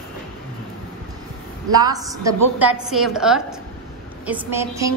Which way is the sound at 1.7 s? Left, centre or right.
Centre.